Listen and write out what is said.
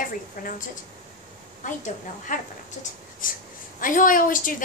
You pronounce it. I don't know how to pronounce it. I know I always do that.